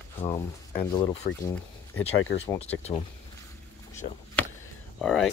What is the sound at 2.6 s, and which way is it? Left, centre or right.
Speech, left.